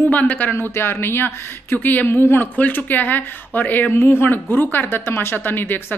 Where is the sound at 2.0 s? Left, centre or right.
Left.